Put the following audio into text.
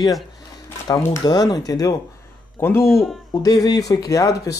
Tá mudando, entendeu? Quando o DVI foi criado, pessoal,